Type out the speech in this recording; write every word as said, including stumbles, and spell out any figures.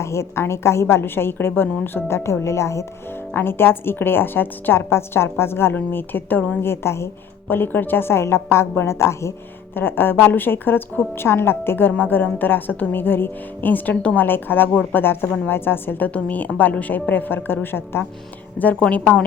आहेत आणि काही बालुशाही इकडे बनवूनसुद्धा ठेवलेल्या आहेत आणि त्याच इकडे अशाच चार पाच चार पाच घालून मी इथे तळून घेत आहे. पलीकडच्या साईडला पाक बनत आहे. तर बालुशाही खरंच खूप छान लागते गरमागरम. तर असं तुम्ही घरी इन्स्टंट तुम्हाला एखादा गोड पदार्थ बनवायचा असेल तर तुम्ही बालुशाही प्रेफर करू शकता. जर कोणी पाहुणे.